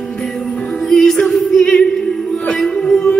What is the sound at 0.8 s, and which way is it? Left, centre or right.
A capella, centre.